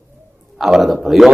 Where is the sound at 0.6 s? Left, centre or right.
Centre.